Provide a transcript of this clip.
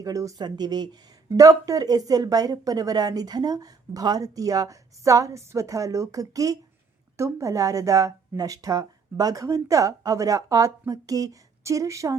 ಸಂದಿವೆ. Doctor SL ಭೈರಪ್ಪನವರ ನಿಧನ ಭಾರತೀಯ ಸಾರಸ್ವತ ಲೋಕಕ್ಕೆ ತುಂಬಲಾರದ ನಷ್ಟ. ಭಗವಂತ ಅವರ ಆತ್ಮಕ್ಕೆ ಚಿರಶಾಂತಿ.